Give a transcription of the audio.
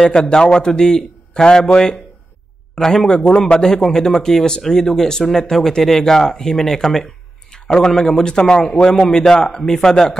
ބަޔަކަށް ދަޢުވަތުދީ، ކައިބޮއެ، ރަޙިމުގެ ގުޅުން ބަދަހިކޮށް ހެދުމަކީ ވެސް ޢީދުގެ ސުންނަތްތަކުގެ ތެރޭގަ ހިމެނޭ ކަމެއް. އަޅުގަނޑުމެންގެ މުޖުތަމަޢުން އުވެމުން މިދާ މިފަދަ.